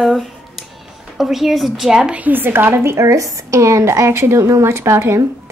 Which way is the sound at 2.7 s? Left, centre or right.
Right.